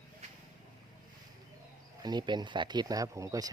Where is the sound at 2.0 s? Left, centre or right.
Centre.